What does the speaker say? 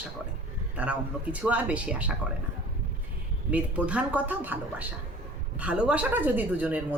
করে, তারা অন্য কিছু আর বেশি আশা করে না। প্রধান কথা ভালোবাসা। ভালোবাসাটা যদি দুজনের মধ্যে।